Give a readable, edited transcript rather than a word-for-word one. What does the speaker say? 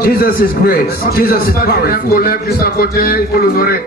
Jesus is great. Jesus is Un powerful. Collègue juste à côté, il faut l'honorer.